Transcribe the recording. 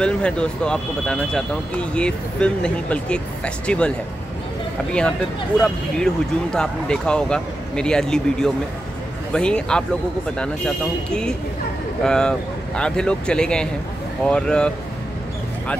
Film है दोस्तों, आपको बताना चाहता हूँ कि ये फिल्म नहीं बल्कि एक फेस्टिवल है। अभी यहाँ पे पूरा भीड़ हुजूम था, आपने देखा होगा मेरी अगली वीडियो में। वहीं आप लोगों को बताना चाहता हूँ कि आधे लोग चले गए हैं और।